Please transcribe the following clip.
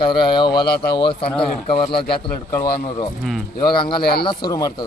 ಆದ್ರೆ ಅಯ್ಯೋ ಹೊಲ ಹೋಗಿ ಸಂತೆ ಹಿಡ್ಕೊ ಬರ್ಲ, ಜಾತ್ರೆ ಹಿಡ್ಕೊಳ್ವ ಅನ್ನೋರು. ಇವಾಗ ಹಂಗಲ್ಲ, ಎಲ್ಲ ಶುರು ಮಾಡ್ತದೆ.